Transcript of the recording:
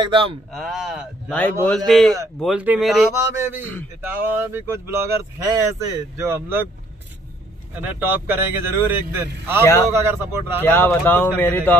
एकदम। हाँ भाई बोलती मेरी इटावा में भी कुछ ब्लॉगर्स हैं ऐसे जो हम लोग इन्हें टॉप करेंगे जरूर एक दिन। आप लोग अगर सपोर्ट रहा क्या बताऊं, मेरी तो।